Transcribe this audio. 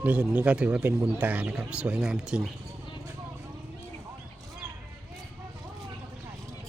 ได้เห็นนี่ก็ถือว่าเป็นบุญตานะครับ สวยงามจริง